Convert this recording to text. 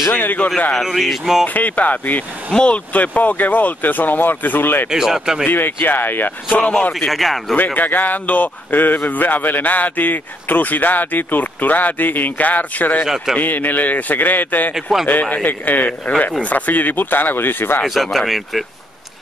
Bisogna ricordarsi che i papi molte poche volte sono morti sul letto di vecchiaia, sono morti cagando, avvelenati, trucidati, torturati, in carcere, nelle segrete. E quando mai? Fra figli di puttana così si fa. Esattamente. Insomma.